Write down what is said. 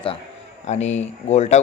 आणि गोलटा.